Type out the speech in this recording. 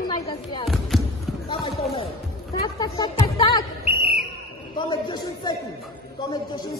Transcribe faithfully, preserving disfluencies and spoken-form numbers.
Majda zwiać. Dawaj, Tomek. Tak, tak, tak, tak, tak. Tomek, dziesięć sekund. Tomek, dziesięć.